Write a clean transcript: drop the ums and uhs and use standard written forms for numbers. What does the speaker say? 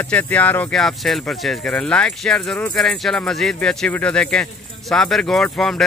बच्चे तैयार होकर आप सेल परचेज करें। लाइक शेयर ज़रूर करें, इंशाल्लाह मजीद भी अच्छी वीडियो देखें। Sabir goat farm.